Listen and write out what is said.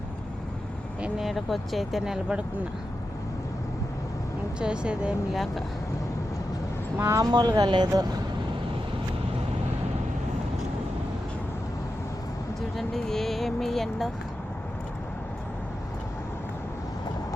నేను నీడకొచ్చి అయితే నిలబడుకున్నా, చేసేది ఏం లేక మామూలుగా లేదు. చూడండి ఏమి ఎండ.